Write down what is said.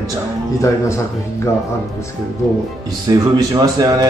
偉大な作品があるんですけれど、一世風靡しましたよね。